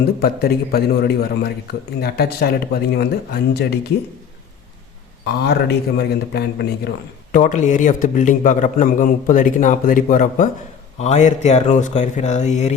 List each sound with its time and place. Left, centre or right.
0.2 s a man's voice: left
5.2 s a man's voice: left
7.3 s a man's voice: left